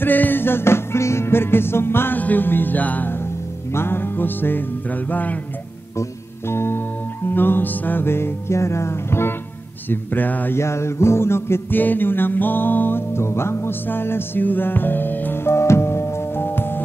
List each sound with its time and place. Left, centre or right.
0.0 s music: left
3.7 s music: left
6.5 s music: left
9.8 s music: left
10.5 s music: left
11.8 s music: left
15.5 s music: left